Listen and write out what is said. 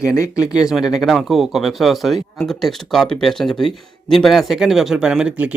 చేయండి. క్లిక్ చేసిన వెంటనే ఇక్కడ మనకు ఒక వెబ్సైట్ వస్తుంది, మనకు text copy paste అని చెప్పి. దీనిపైన సెకండ్ వెబ్సైట్ పైన మీరు క్లిక్.